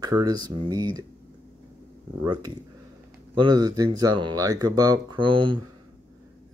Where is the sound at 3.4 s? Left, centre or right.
Centre.